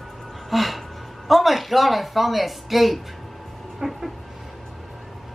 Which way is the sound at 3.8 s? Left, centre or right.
Centre.